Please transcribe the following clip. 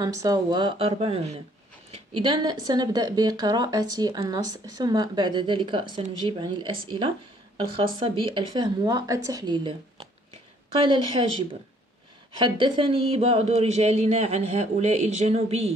45. إذن سنبدأ بقراءة النص، ثم بعد ذلك سنجيب عن الأسئلة الخاصة بالفهم والتحليل. قال الحاجب: حدثني بعض رجالنا عن هؤلاء الجنوبيين.